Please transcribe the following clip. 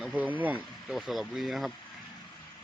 อำเภอม่วงจังหวัดสระบุรีนะครับ